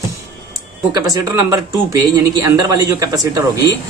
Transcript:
तो capacitor number 2 पे यानी कि अंदर वाली जो कैपेसिटर होगी।